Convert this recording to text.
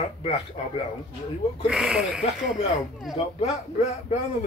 Black or brown. What could you want it? Black or brown? You got black, black, brown over.